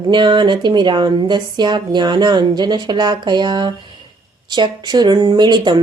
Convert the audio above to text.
अज्ञानतिमिरान्धस्य ज्ञानाञ्जनशलाकया चक्षुरुन्मीलितं।